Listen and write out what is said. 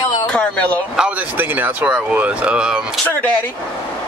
Carmelo. I was just thinking that. I swear I was. Sugar Daddy.